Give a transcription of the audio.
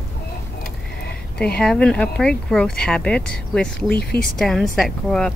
They have an upright growth habit with leafy stems that grow up